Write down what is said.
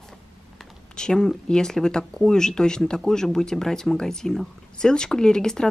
чем если вы такую же, точно такую же будете брать в магазинах. Ссылочку для регистрации.